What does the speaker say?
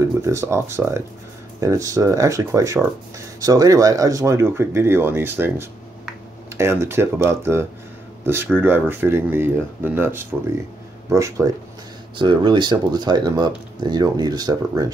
With this oxide, and it's actually quite sharp. So anyway, I just want to do a quick video on these things and the tip about the screwdriver fitting the nuts for the brush plate. It's really simple to tighten them up, and you don't need a separate wrench.